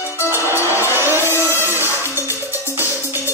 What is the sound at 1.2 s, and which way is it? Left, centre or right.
Music, left.